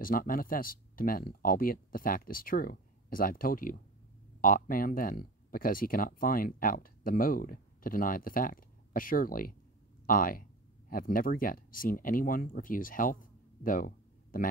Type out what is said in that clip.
Is not manifest to men, albeit the fact is true, as I have told you. Ought man then, because he cannot find out the mode, to deny the fact? Assuredly, I have never yet seen anyone refuse health, though the